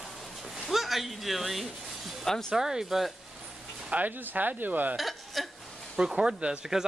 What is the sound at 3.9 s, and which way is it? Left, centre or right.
Speech, right.